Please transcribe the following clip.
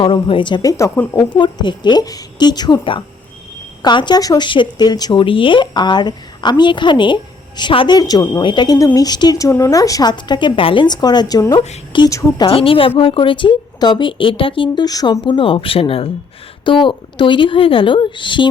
নরম হয়ে যাবে তখন ওপর থেকে কিছুটা কাঁচা সর্ষের তেল ছড়িয়ে, আর আমি এখানে স্বাদের জন্য, এটা কিন্তু মিষ্টির জন্য না, স্বাদটাকে ব্যালেন্স করার জন্য কিছুটা চিনি ব্যবহার করেছি, তবে এটা কিন্তু সম্পূর্ণ অপশনাল। তো তৈরি হয়ে গেল শিম।